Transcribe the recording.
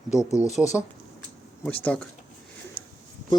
До пилососа. Ось так.